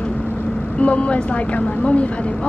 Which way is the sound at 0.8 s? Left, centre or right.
Left.